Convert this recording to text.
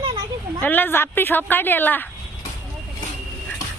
এলে জাপটি সব কাইলে এলা।